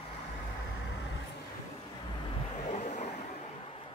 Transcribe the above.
(no speech)